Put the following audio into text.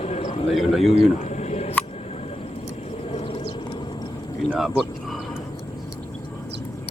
Layo-layo yun ah. Inabot.